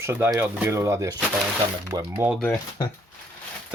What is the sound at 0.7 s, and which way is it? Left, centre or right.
Speech, right.